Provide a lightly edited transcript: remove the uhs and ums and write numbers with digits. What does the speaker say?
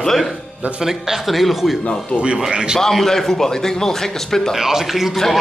Leuk. Dat vind ik echt een hele goeie. Nou, top. Goeie vraag. En ik Waar moet hij voetballen? Ik denk wel een gekke spit daar. Ja, als ik ging doen,